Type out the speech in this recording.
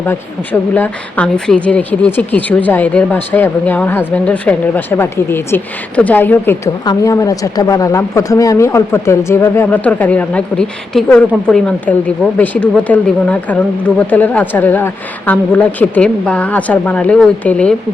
বাকি অংশগুলা আমি ফ্রিজে রেখে দিয়েছি, কিছু জায়েদের বাসায় এবং আমার হাজব্যান্ডের ফ্রেন্ডের বাসায় পাঠিয়ে দিয়েছি। তো যাই হোক, এই তো আমি আমের আচারটা বানালাম। প্রথমে আমি অল্প তেল, যেভাবে আমরা তরকারি রান্না করি ঠিক ওরকম পরিমাণ তেল দিব, বেশি ডুবো তেল দিব না, কারণ ডুবো তেলের আচারের আমগুলা খেতে বা আচার বানালে ওই তেলে